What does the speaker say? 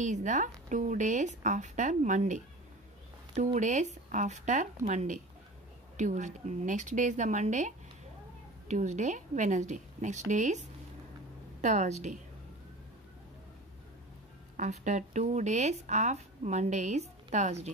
Is the 2 days after Monday. 2 days after Monday. Tuesday. Next day is the Monday, Tuesday, Wednesday. Next day is Thursday. After 2 days of Monday is Thursday.